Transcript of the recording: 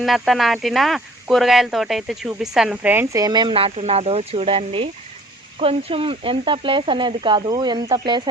చిన్నత్త నాటిన కూరగాయల తోట అయితే చూపిస్తాను ఫ్రెండ్స్. ఏమేమి నాటున్నదో చూడండి. కొంచెం ఎంత ప్లేస్ అనేది కాదు, ఎంత ప్లేస్.